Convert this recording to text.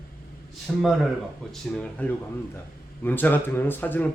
10만 원을 받고 진행을 하려고 합니다. 문자 같은 경우는 사진을